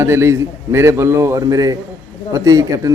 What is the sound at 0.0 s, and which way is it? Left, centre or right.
A man's voice, centre.